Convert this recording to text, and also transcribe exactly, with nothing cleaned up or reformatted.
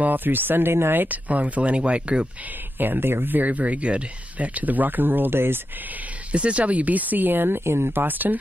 All through Sunday night, along with the Lenny White Group, and they are very, very good. Back to the rock and roll days. This is W B C N in Boston.